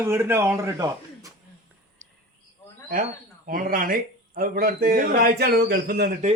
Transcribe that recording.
വീടിന്റെ ഓണർ കേട്ടോ, ഓണറാണ്. അത് ഇവിടെ അടുത്ത് ഒരാഴ്ചയാണ് ഗൾഫിൽ നിന്ന് വന്നിട്ട്.